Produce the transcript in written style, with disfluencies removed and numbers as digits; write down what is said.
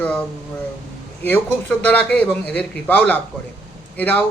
এও খুব শ্রদ্ধা রাখে এবং এদের কৃপাও লাভ করে। এরাও।